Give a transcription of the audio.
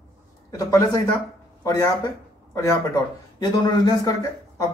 ये तो पहले से ही था, और यहाँ पे और यहाँ पे डॉट, ये दोनों रेजिस्टेंस करके।